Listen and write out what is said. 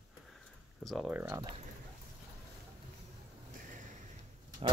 Goes all the way around.